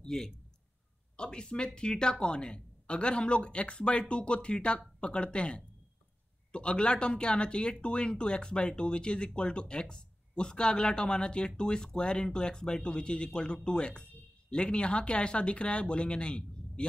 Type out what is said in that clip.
ये। अब इसमें थीटा कौन है? अगर हम लोग x by 2 को थीटा पकड़ते हैं तो अगला टर्म क्या आना चाहिए? 2 into x by 2 which is equal to x। उसका अगला टर्म आना चाहिए 2 square into x by 2 which is equal to 2x। लेकिन यहाँ क्या ऐसा दिख रहा है? बोलेंगे नहीं।